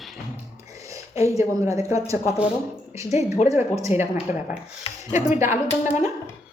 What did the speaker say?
এই যে বন্ধুরা দেখতে পাচ্ছ কত বড়, যে ঝরে ঝরে পড়ছে, এরকম একটা ব্যাপার। তুমি আলুর দম নেবে না?